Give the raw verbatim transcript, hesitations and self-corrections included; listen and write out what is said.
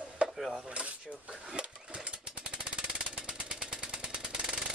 Put it all the way in choke.